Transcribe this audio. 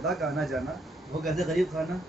का आना जाना, वो कहते गरीब खाना।